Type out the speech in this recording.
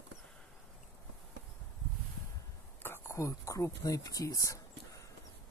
Какой крупный птиц.